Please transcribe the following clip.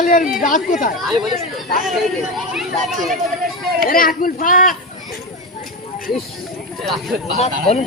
গাছ কোথায়? আমি বলিস। আরে আকুল ফাঁক। বলুন।